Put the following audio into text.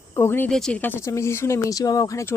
অগ্নিদের চিৎকার চেঁচামেচি শুনে মির্চি বাবা ওখানে চলে।